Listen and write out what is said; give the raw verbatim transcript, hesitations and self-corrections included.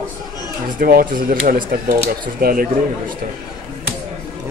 В раздевалке задержались так долго, обсуждали игру или что?